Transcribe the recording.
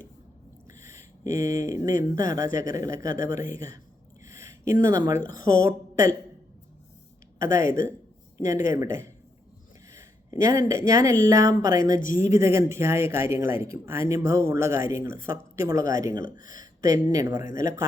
ഇന്ന് എന്താടാ ചക്കരകളെ കഥ പറയുക? ഇന്ന് നമ്മൾ ഹോട്ടൽ, അതായത് ഞാൻ കാര്യം പറയട്ടെ, ഞാനെല്ലാം പറയുന്ന ജീവിതഗന്ധിയായ കാര്യങ്ങളായിരിക്കും, അനുഭവമുള്ള കാര്യങ്ങൾ, സത്യമുള്ള കാര്യങ്ങൾ തന്നെയാണ് പറയുന്നത്. അല്ല.